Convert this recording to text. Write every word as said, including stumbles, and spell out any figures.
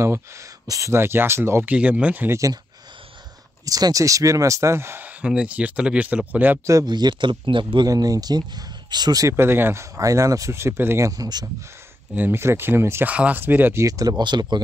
Ustidagi yashilni olib kelganman, lekin hech qancha ish bermasdan bunday yirtilib yirtilib qolyapti. Bu yirtilib bunday bo'lgandan keyin suv sepadigan, aylanib suv sepadigan o'sha mikroklimatga xalaqit beryapti, yirtilib osilib qolgan.